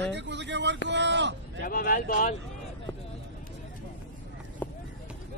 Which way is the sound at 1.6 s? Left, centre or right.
Left.